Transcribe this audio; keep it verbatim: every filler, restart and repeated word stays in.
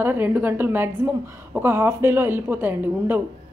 రెండు గంటలు మ్యాక్సిమం ఒక హాఫ్ డేలో వెళ్ళిపోతాయండి, ఉండవు.